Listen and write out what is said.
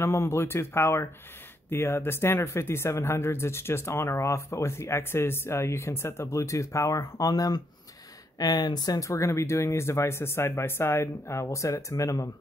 Minimum Bluetooth power. The standard 5700s, it's just on or off, but with the X's, you can set the Bluetooth power on them. And since we're going to be doing these devices side by side, we'll set it to minimum.